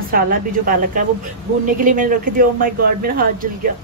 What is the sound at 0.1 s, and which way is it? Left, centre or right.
Speech, right.